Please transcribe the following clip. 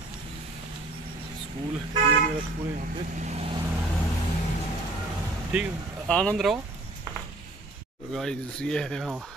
School, ये मेरा school है यहाँ पे। ठीक है, आनंद रहो। गाइस ये है।